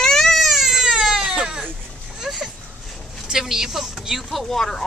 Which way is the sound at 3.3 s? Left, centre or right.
Centre.